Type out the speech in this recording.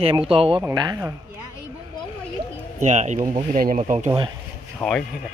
Xe mô tô á, bằng đá thôi. Dạ, Y44 ở dưới kia. Dạ, Y44 dưới đây nha bà con chú ha. Hỏi.